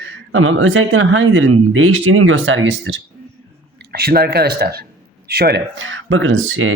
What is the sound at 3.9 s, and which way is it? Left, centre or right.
Speech, right.